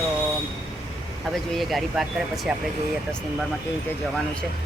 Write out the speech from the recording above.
તો હવે જોઈએ, ગાડી પાર્ક કરે પછી આપણે જોઈએ તસનીમ બારમાં કેવી રીતે જવાનું છે.